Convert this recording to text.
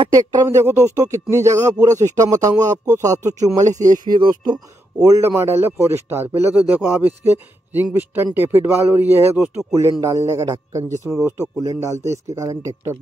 Tractor में देखो दोस्तों कितनी जगह, पूरा सिस्टम बताऊंगा आपको। 744 HP दोस्तों, ओल्ड मॉडल है, 4 स्टार। पहले तो देखो आप इसके रिंग पिस्टन, टेफिट बाल और ये है दोस्तों कूलेंट डालने का ढक्कन, जिसमें दोस्तों कूलेंट डालते हैं, इसके कारण ट्रैक्टर।